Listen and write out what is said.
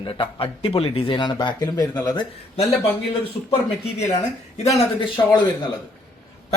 കേട്ടോ. അടിപൊളി ഡിസൈനാണ് ബാക്കിലും വരുന്നുള്ളത്. നല്ല ഭംഗിയുള്ള ഒരു സൂപ്പർ മെറ്റീരിയൽ ആണ്. ഇതാണ് അതിന്റെ ഷോൾ വരുന്നുള്ളത്.